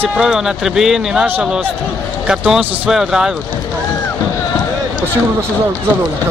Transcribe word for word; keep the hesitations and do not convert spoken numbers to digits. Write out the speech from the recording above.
Si proveo na tribini, nažalost, karton su sve odradili. Pa sigurno da sam zadovoljan.